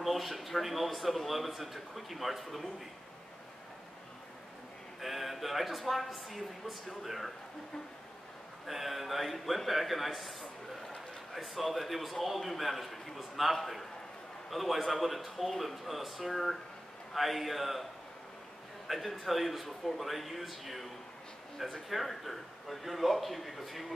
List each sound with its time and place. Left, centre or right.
0.0 s speech: centre
5.0 s speech: centre
8.6 s speech: centre
10.4 s a sound: left
11.3 s speech: centre
18.9 s speech: centre